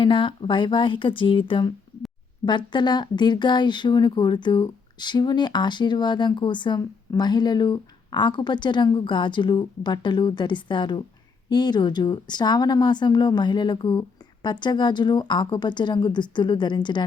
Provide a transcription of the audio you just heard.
వైవాహిక జీవితం, భర్తల దీర్ఘాయుష్షును కోరుతూ శివుని ఆశీర్వాదం కోసం మహిళలు ఆకుపచ్చ రంగు గాజులు, బట్టలు ధరిస్తారు. ఈరోజు శ్రావణ మాసంలో మహిళలకు పచ్చగాజులు, ఆకుపచ్చ రంగు దుస్తులు ధరించడానికి.